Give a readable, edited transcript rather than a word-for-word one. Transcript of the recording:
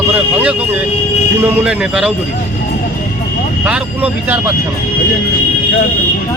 সঙ্গে সঙ্গে তৃণমূলের নেতারাও জড়িত, তার কোনো বিচার পাচ্ছে না।